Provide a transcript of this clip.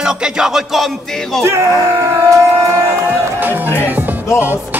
Lo que yo hago contigo. 3, 2,